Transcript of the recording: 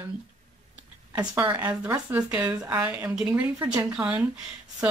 As far as the rest of this goes, I am getting ready for GenCon, so